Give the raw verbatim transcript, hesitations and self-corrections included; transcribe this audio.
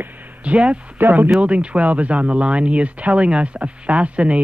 Jeff from Building twelve is on the line. He is telling us a fascinating